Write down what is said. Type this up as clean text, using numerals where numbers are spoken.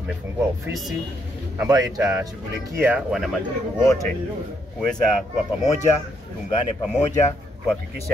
Tumefungua ofisi ambayo itashughulikia wanamatungu wote kuweza kuwa pamoja, tuungane pamoja kuhakikisha.